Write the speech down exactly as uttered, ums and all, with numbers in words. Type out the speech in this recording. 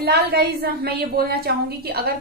फिलहाल गाइज मैं ये बोलना चाहूंगी कि अगर